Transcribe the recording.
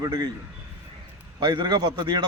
ഇടപെടുകയും പൈതൃക പദ്ധതിയുടെ.